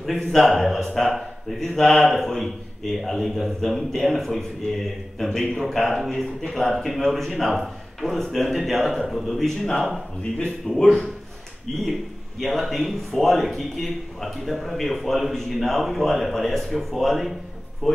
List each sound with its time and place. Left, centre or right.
0.0 s speech: centre
12.4 s speech: centre